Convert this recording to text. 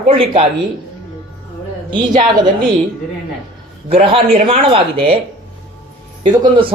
ಪಡ್ಕೊಳ್ಳಿಕ್ಕಾಗಿ ಈ ಜಾಗದಲ್ಲಿ ಗೃಹ ನಿರ್ಮಾಣವಾಗಿದೆ. ಇದಕ್ಕೊಂದು.